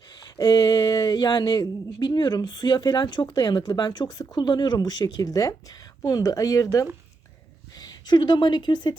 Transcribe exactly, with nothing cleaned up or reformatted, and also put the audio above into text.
Ee, yani bilmiyorum, suya falan çok dayanıklı. Ben çok sık kullanıyorum bu şekilde. Bunu da ayırdım. Şurada da manikür seti.